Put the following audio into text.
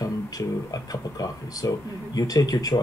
Come to a cup of coffee. So you take your choice.